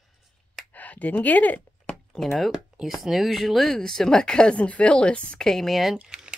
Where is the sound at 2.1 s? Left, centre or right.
Centre.